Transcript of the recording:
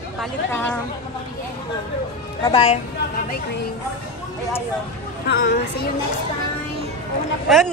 Balik ka. Bye-bye. Bye-bye, Grings. Ay, ayo. See you next time.